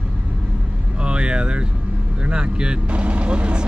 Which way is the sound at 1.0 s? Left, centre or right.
Right.